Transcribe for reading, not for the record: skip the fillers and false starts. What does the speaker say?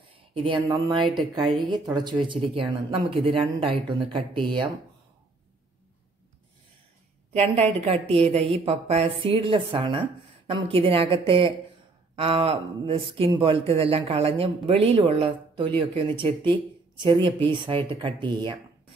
ഇത് ഞാൻ നന്നായിട്ട് കഴുകി തുടച്ചു വെച്ചിരിക്കുകയാണ്. നമുക്കിത് രണ്ടായിട്ടൊന്ന് കട്ട് ചെയ്യാം. രണ്ടായിട്ട് കട്ട് ചെയ്ത ഈ പപ്പായ സീഡ്ലെസ് ആണ്. നമുക്കിതിനകത്തെ ആ സ്കിൻ പോലത്തെ ഇതെല്ലാം കളഞ്ഞ് വെളിയിലുള്ള തൊലിയൊക്കെ ഒന്ന് ചെത്തി ചെറിയ പീസായിട്ട് കട്ട് ചെയ്യാം.